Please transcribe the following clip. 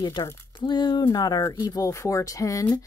A dark blue, not our evil 410.